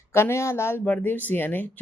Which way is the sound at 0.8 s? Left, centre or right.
Left.